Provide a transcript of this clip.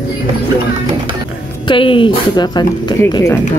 可以这个看，可以看。